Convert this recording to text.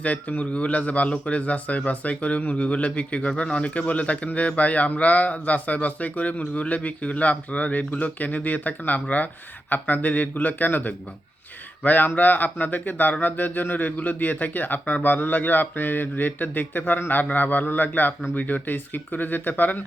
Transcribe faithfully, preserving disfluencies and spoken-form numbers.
দায়িত্বে মুরগিগুলো যে ভালো করে যাচাই বাছাই করে মুরগিগুলো বিক্রি করবেন। অনেকে বলে থাকেন যে ভাই, আমরা যাচাই বাছাই করে মুরগিগুলো বিক্রি করলে আপনারা রেটগুলো কেন দিয়ে থাকেন, আমরা আপনাদের রেটগুলো কেন দেখব? ভাই, আমরা আপনাদেরকে ধারণা দেওয়ার জন্য রেটগুলো দিয়ে থাকি। আপনার ভালো লাগলে আপনি রেটটা দেখতে পারেন, আর না ভালো লাগলে আপনার ভিডিওটা স্কিপ করে যেতে পারেন।